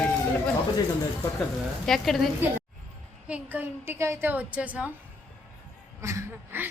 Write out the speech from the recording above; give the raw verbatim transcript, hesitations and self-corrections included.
ఎక్కడిది? ఇంకా ఇంటికి అయితే వచ్చేసాం.